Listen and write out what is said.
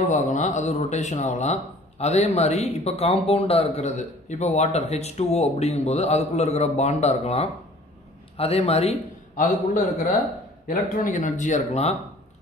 ஆகலாம், அது ரொட்டேஷன் ஆகலாம். அதே மாதிரி இப்போ காம்பவுண்டாக இருக்கிறது, இப்போ வாட்டர் H2O அப்படிங்கும்போது அதுக்குள்ளே இருக்கிற பாண்டாக இருக்கலாம். அதே மாதிரி அதுக்குள்ளே இருக்கிற எலக்ட்ரானிக் எனர்ஜியாக இருக்கலாம்.